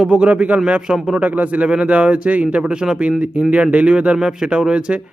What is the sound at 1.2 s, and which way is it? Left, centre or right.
Speech, right.